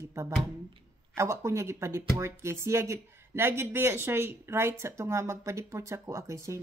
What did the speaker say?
Gipaban. Awa ko niya gipa-deport kay siya gyud na gyud biya siya right sa to nga magpa-deport sa ko kay siya.